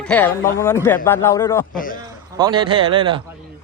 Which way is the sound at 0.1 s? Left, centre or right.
Centre.